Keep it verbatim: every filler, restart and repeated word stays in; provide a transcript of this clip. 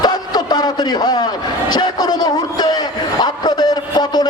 অত্যন্ত তাড়াতাড়ি হয়। যে কোনো মুহূর্তে আপনাদের পতন।